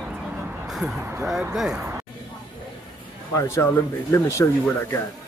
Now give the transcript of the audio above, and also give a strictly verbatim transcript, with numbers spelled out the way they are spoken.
God damn. All right, y'all, let me let me show you what I got.